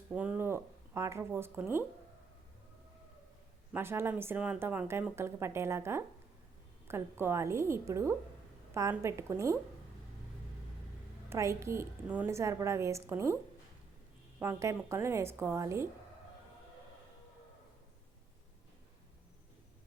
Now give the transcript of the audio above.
స్పూన్లు వాటర్ పోసుకొని మసాలా మిశ్రమం అంతా వంకాయ ముక్కలకి పట్టేలాగా కలుపుకోవాలి. ఇప్పుడు పాన్ పెట్టుకుని ఫ్రైకి నూనె సరిపడా వేసుకుని వంకాయ ముక్కలను వేసుకోవాలి.